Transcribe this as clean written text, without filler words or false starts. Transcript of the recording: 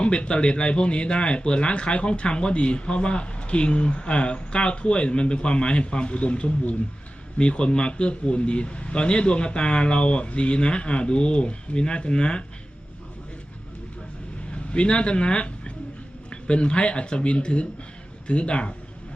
เบ็ดเตล็ดอะไรพวกนี้ได้ เปิดร้านขายของชำก็ดี เพราะว่าคิง เก้าถ้วยมันเป็นความหมายแห่งความอุดมสมบูรณ์ มีคนมาเกื้อกูลดี ตอนนี้ดวงชะตาเราดีนะดูวินาศนะ วินาศนะ เป็นไพ่อัศวินถือดาบ